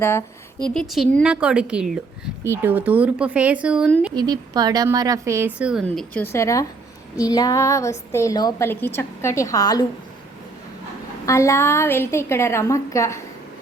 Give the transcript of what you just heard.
ఇది చిన్న కొడుకిల్లు. ఇటు తూర్పు ఫేసు ఉంది, ఇది పడమర ఫేసు ఉంది. చూసారా? ఇలా వస్తే లోపలికి చక్కటి హాలు. అలా వెళ్తే ఇక్కడ రమక్క.